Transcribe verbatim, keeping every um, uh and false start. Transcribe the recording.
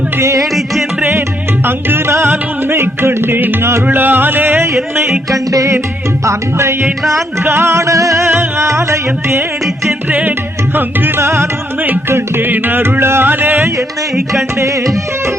தேடிச் சென்றேன், அங்கு நான் உன்னை கண்டேன், அருளாலே என்னை கண்டேன். அன்னையை நான் காண ஆலயம் தேடிச் சென்றேன், அங்கு நான் உன்னை கண்டேன், அருளாலே என்னை கண்டேன்.